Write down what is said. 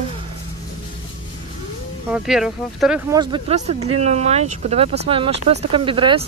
Во-первых. Во-вторых, может быть, просто длинную маечку. Давай посмотрим, может, просто комбидресс.